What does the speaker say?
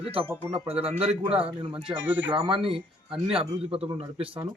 తప్పకుండా ప్రజలందరికీ కూడా నేను మంచి అభివృద్ధి గ్రామాన్ని అన్ని అభివృద్ధి పథంలో నడిపిస్తాను.